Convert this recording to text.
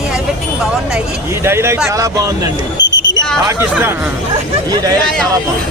Everything బాగున్నాయి. ఈ dialogue చాలా బాగుందండి. పాకిస్తాన్ ఈ డైలాగ్ చాలా బాగుంది.